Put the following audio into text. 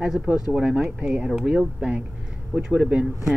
As opposed to what I might pay at a real bank, which would have been 10.